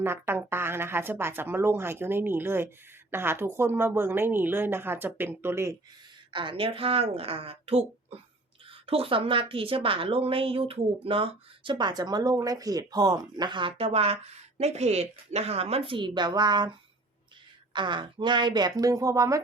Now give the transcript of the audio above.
นักต่างๆนะคะฉบาจะมาลงให้อยู่ในนี้เลยนะคะ ทุกคนมาเบิ่งในนี้เลยนะคะ จะเป็นตัวเลข แนวทาง ทุกสำนักที่ฉบาลงใน YouTube เนาะฉบาจะมาลงในเพจพร้อมนะคะ แต่ว่าในเพจนะคะ มันสิแบบว่า ง่ายแบบนึงเพราะว่ามัน